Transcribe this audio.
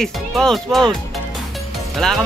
Pose, pose. Wala ka.